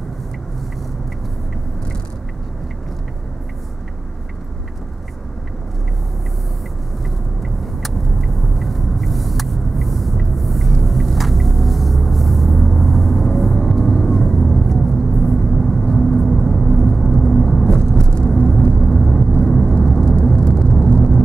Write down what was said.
(no speech)